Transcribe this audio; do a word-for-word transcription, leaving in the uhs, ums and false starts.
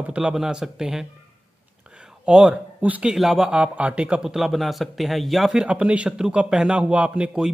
पुतला बना सकते हैं और उसके अलावा आप आटे का पुतला बना सकते हैं, या फिर अपने शत्रु का पहना हुआ आपने कोई।